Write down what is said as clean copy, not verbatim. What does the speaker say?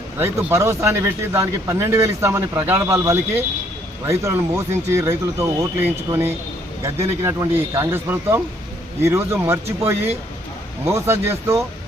రైతు భరోసాని పెట్టి దానికి 12,000 ఇస్తామని ప్రగల్భాలు పలికి రైతులను మోసించి రైతులతో ఓట్లు వేయించుకొని గద్దెనెక్కినటువంటి కాంగ్రెస్ ప్రభుత్వం ఈరోజు మర్చిపోయి మోసం చేస్తూ.